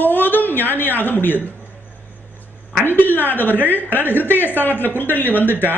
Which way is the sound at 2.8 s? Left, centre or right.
Left.